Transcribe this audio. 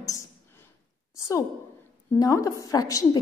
So now the fraction